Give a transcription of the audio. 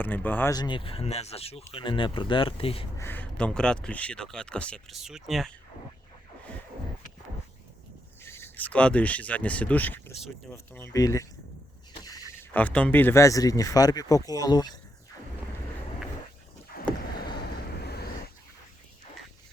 Багажник, не зачуханий, не продертий. Домкрат, ключі, докатка, все присутнє. Складуючі задні сідушки присутні в автомобілі. Автомобіль весь в рідній фарбі по колу.